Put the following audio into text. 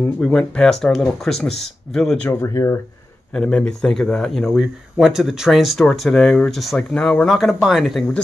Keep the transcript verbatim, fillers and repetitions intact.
We went past our little Christmas village over here, and it made me think of that. You know, we went to the train store today. We were just like, no, we're not gonna buy anything. We're just